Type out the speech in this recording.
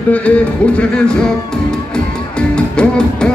The air, put your hands up. Up, up.